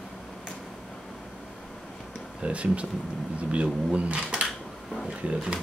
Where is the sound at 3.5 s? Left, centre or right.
Right.